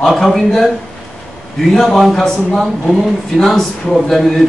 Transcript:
Akabinde Dünya Bankası'ndan bunun finans problemini